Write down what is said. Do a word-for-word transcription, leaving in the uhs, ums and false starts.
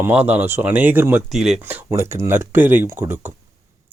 சமாதானம் அநேகர் மத்தியிலே உனக்கு நற்பெயரையும் கொடுக்கும்.